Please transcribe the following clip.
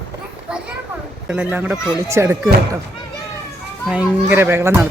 കുട്ടികളെല്ലാം കൂടെ പൊളിച്ചെടുക്കുക കേട്ടോ. ഭയങ്കര ബഹളം.